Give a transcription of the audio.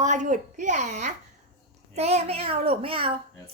หยุดพี่แอ๋ เจ้ไม่เอาลูกไม่เอา